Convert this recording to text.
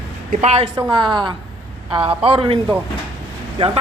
Ipaayos tong power window. Yan.